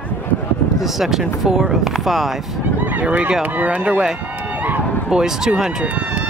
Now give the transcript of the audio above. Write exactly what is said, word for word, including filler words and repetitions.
This is section four of five. Here we go. We're underway. Boys two hundred.